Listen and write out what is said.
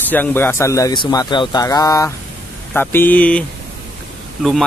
Yang berasal dari Sumatera Utara, tapi lumayan.